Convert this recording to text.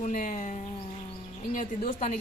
ने અહીંયાથી દોસ્તાની.